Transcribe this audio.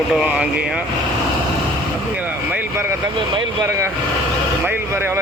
கூட்டம் அங்கேயும். அப்படிங்களா? மயில் பாருங்கள் தம்பி, மயில் பாருங்கள், மயில் பாருங்க எவ்வளோ.